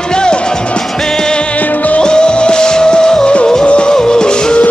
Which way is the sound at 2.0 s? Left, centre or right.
Left.